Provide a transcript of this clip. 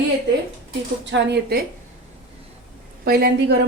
येते ती खूप छान येते. पहिल्यांदा गरम.